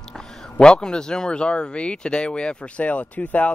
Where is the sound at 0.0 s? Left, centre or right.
Centre.